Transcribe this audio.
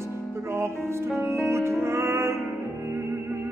Brauchst du.